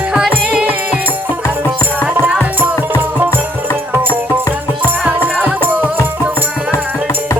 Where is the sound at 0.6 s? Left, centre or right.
Right.